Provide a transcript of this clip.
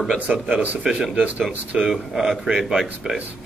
But at a sufficient distance to create bike space.